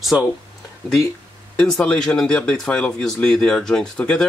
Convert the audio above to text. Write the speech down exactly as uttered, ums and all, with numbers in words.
So the installation and the update file, obviously they are joined together.